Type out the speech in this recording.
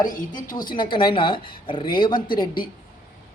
మరి ఇది చూసినాకనైనా రేవంత్ రెడ్డి.